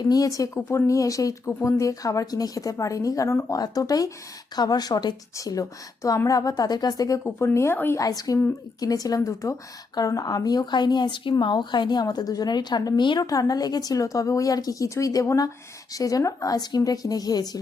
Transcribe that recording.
নিয়েছে কুপন নিয়ে, সেই কুপন দিয়ে খাবার কিনে খেতে পারিনি, কারণ এতটাই খাবার শর্টেজ ছিল। তো আমরা আবার তাদের কাছ থেকে কুপন নিয়ে ওই আইসক্রিম কিনেছিলাম দুটো, কারণ আমিও খাইনি আইসক্রিম, মাও খায়নি, আমাদের দুজনেরই ঠান্ডা, মেয়েরও ঠান্ডা লেগেছিলো, তবে ওই আর কি কিছুই দেবো না সেজন্য আইসক্রিমটা কিনে খেয়েছিল।